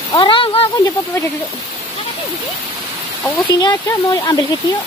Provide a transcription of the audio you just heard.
Orang kok aku njupuk sepeda dulu. Aku sini aja mau ambil video.